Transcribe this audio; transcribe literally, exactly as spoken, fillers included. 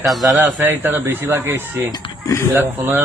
যারা আছে তারা বেশিরভাগ এসছি দুই লাখ পনেরো।